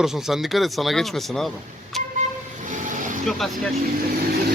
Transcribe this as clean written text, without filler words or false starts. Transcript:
Korusun, sen dikkat et, sana geçmesin abi. Çok asker şehitlerimizi.